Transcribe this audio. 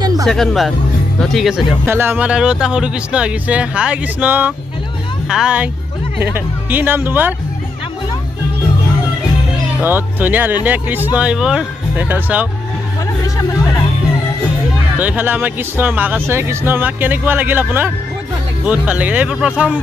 Second বাৰ। তো ঠিক আছে দিয়ক। ইফালে আমাৰ আৰু এটা সৰু কৃষ্ণ আহিছে। হাই কৃষ্ণ, হাই। কি নাম তোমাৰ? তো ধুনীয়া ধুনীয়া কৃষ্ণ এইবোৰ চাওক। তো এইফালে আমাৰ কৃষ্ণৰ মাক আছে। কৃষ্ণৰ মাক, কেনেকুৱা লাগিল আপোনাৰ? বহুত ভাল লাগিল। এইবোৰ প্ৰথম।